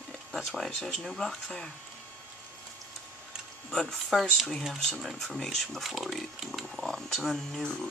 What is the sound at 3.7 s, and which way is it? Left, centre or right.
Speech, centre.